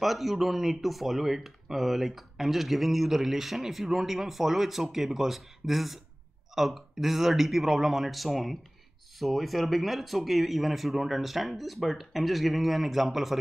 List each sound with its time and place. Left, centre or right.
0.0 s speech: centre